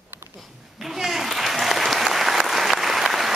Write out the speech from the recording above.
谢谢。